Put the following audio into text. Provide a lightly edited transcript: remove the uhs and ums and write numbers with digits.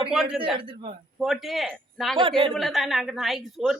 போட்டுருங்க. போட்டு நாங்க தெருவுல தான் நாங்க நாய்க்கு சோறு.